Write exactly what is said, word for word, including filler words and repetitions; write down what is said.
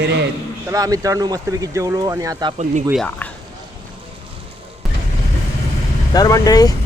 चला मित्रांनो, मस्तपैकी जेवलो आणि आता आपण निघूया. तर मंडळी.